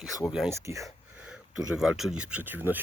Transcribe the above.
Słowiańskich, którzy walczyli z przeciwnościami.